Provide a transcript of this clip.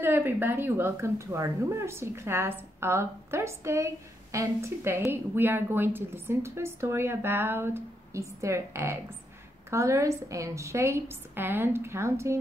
Hello everybody, welcome to our numeracy class of Thursday, and today we are going to listen to a story about Easter eggs, colors and shapes and counting.